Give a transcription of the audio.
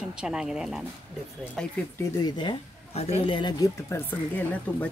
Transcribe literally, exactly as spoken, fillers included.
ಚೆನ್ನಾಗಿದೆ ಎಲ್ಲಾನು. Different. Five ಫಿಫ್ಟಿದು ಇದೆ. ಅದರಲ್ಲಿ ಎಲ್ಲ ಗಿಫ್ಟ್ ಪರ್ಸನ್ಗೆ ಎಲ್ಲ ತುಂಬ.